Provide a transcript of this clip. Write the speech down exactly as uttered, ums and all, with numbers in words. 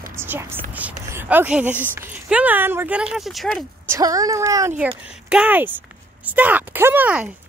It's Jack's leash. Okay, this is, come on, we're gonna have to try to turn around here. Guys, stop, come on.